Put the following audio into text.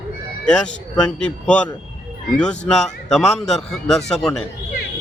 S24 ન્યૂઝના તમામ દર્શકોને.